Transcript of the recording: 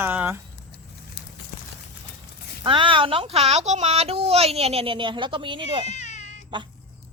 อ้าวน้องขาวก็มาด้วยเนี่ยเนี่ยเนี่ยเนี่ยแล้วก็มีนี่ด้วย ไป